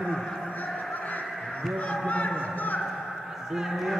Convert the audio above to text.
В белом кимоно. Бурнуев.